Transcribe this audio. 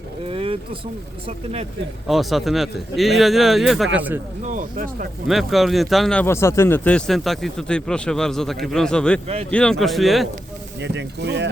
To są satynety. O, satynety. I ile taka No, też tak. Mewka orientalna albo satynet. To jest ten taki tutaj, proszę bardzo, taki brązowy. Ile on kosztuje? Nie dziękuję.